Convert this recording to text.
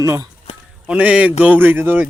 অনেক দৌড়াইতে দৌড়াইতে।